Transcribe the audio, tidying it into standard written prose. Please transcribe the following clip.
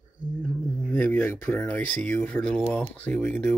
Maybe I could put her in ICU for a little while, see what we can do.